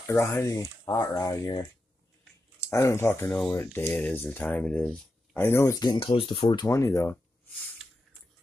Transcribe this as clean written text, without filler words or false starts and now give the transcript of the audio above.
Rodney, Hot Rod here. I don't fucking know what day it is or time it is. I know it's getting close to 4:20 though.